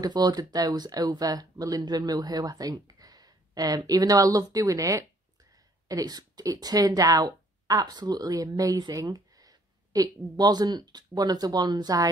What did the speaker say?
Have ordered those over Melinda and Moohoo, I think. Even though I love doing it, and it turned out absolutely amazing, it wasn't one of the ones